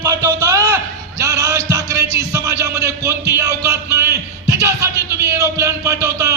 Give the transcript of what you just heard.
पाठवता. ज्या राज ठाकरेची समाजामध्ये कोणतीही अवकात नाही, त्याच्यासाठी तुम्ही एरोप्लेन पाठवता.